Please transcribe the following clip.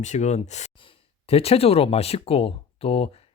음식은 대체적으로 맛있고 또